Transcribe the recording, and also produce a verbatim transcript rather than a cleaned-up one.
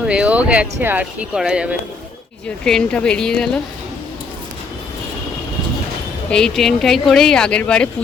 হয়েও গেছে, আর কি করা যাবে। এই যে ট্রেনটা বেরিয়ে গেল, এই ট্রেনটাই করেই আগের বারে।